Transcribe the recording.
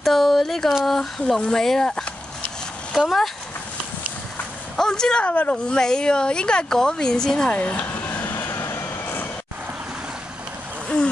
到呢個龍尾啦，咁咧，我唔知道係咪龍尾喎，應該係嗰邊先係。